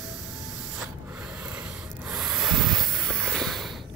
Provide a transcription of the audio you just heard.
(no speech)